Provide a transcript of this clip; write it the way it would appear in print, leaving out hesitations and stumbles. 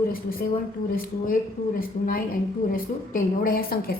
Raise to 7, 2 raise to 8, 2 raise to 9 and 2 raise to 10 एवढ्या ह्या संख्या.